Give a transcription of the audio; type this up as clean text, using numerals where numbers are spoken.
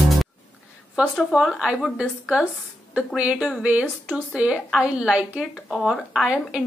First of all, I would discuss the creative ways to say I like it or I am.